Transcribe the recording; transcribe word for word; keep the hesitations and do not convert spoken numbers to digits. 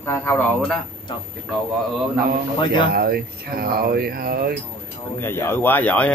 Thao đồ đó. Giật đồ rồi ừa nằm. Trời trời ơi. Tính ra giỏi quá giỏi.